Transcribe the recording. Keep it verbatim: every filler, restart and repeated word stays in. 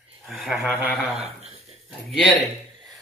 I get it.